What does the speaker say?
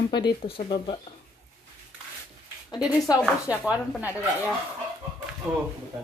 Pa dito sa baba. Diri sa ubos siya, kung aron pa na dira ya. Oh, butan.